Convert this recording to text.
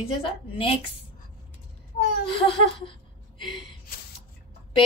Next.